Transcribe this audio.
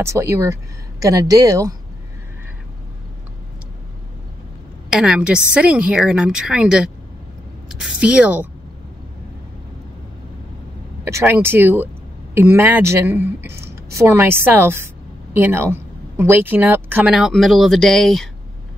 That's what you were going to do. And I'm just sitting here and I'm trying to feel, trying to imagine for myself, you know, waking up, coming out middle of the day.